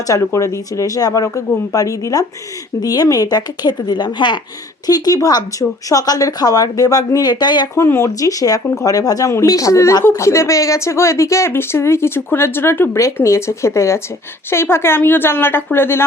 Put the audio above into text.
চালু করে দিয়েছিল। এসে আবার ওকে ঘুম পাড়িয়ে দিলাম, দিয়ে মেয়েটাকে খেতে দিলাম। হ্যাঁ, ঠিকই ভাবছো, সকালের খাবার দেবাগ্নির এটাই এখন মর্জি, সে এখন ঘরে ভাজা মুড়ি খাবে, খুব খিদে পেয়ে গেছে গো। এদিকে বৃষ্টি দিদি কিছুক্ষণের জন্য একটু ব্রেক নিয়েছে, খেতে গেছে। সেই ফাঁকে আমিও জানলাটা খুলে দিলাম।